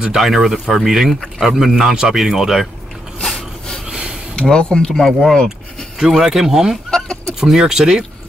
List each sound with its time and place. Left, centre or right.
0.2 s speech: centre
3.2 s a sound: centre
3.8 s a sound: centre
4.4 s speech: centre
5.0 s speech: centre
5.9 s speech: centre